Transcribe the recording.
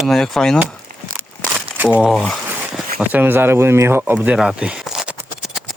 Воно як файно. О, оце ми зараз будемо його обдирати.